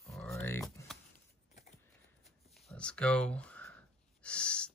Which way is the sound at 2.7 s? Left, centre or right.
Centre.